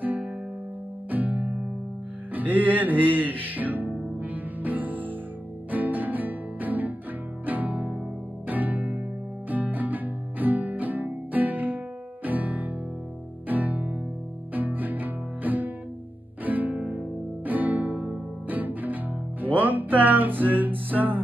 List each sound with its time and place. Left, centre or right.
0.0 s music: right